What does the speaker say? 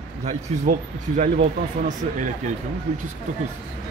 Ya 200 volt, 250 volttan sonrası ehliyet gerekiyormuş. Bu 249.